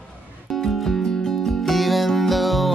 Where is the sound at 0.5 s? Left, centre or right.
Centre.